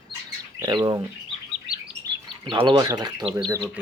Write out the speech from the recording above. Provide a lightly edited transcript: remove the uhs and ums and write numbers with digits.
এবং ভালোবাসা থাকতে হবে এদের প্রতি।